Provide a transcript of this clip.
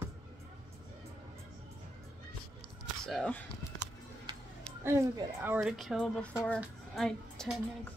So I have a good hour to kill before I technically